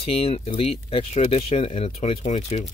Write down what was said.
Elite Extra Edition and a 2022.